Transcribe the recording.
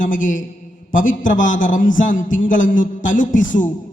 ನಮಗೆ ಪವಿತ್ರವಾದ ರಂಜಾನ್ ತಿಂಗಳನ್ನು ತಲುಪಿಸು.